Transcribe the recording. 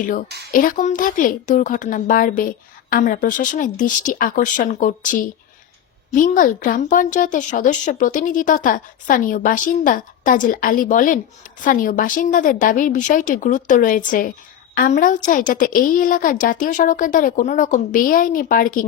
এরকম থাকলে দুর্ঘটনা বাড়বে। আমরা প্রশাসনের দৃষ্টি আকর্ষণ করছি। ভিঙ্গল গ্রাম পঞ্চায়েতের সদস্য প্রতিনিধি তথা স্থানীয় বাসিন্দা তাজেল আলী বলেন, স্থানীয় বাসিন্দাদের দাবির বিষয়টি গুরুত্ব রয়েছে। আমরাও চাই যাতে এই এলাকার জাতীয় সড়কের ধারে কোনো রকম বেআইনি পার্কিং।